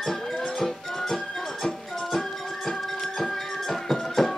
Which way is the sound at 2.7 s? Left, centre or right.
Centre.